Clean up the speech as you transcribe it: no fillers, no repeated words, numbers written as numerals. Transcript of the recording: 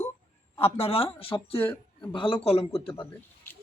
আপনারা সবচেয়ে ভালো কলম করতে পারবেন।